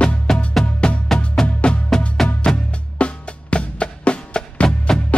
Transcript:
(no speech)